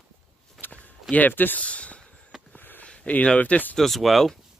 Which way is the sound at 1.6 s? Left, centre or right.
Left.